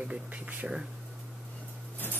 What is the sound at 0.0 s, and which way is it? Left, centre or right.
Speech, right.